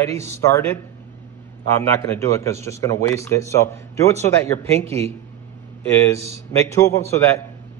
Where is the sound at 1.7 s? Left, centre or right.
Centre.